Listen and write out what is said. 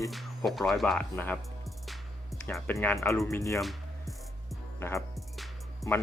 600 บาทนะครับ เป็นงานอลูมิเนียม นะครับ มัน